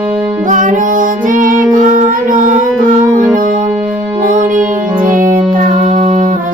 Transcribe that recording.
গরজে ঘন ঘন মরি যে।